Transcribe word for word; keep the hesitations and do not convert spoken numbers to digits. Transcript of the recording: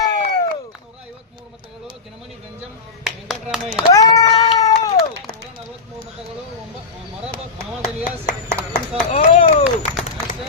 ನೂರ ಐವತ್ಮೂರು ಮತಗಳು ದಿನಮಣಿ ಗಂಜಂ ವೆಂಕಟರಾಮಯ್ಯ. ನೂರ ನಲವತ್ಮೂರು ಮತಗಳು ಒಂಬ ಮೊರಬ ಮೊಹಮ್ಮದ್ ಇಲಿಯಾಸ್. ನೆಕ್ಸ್ಟ್.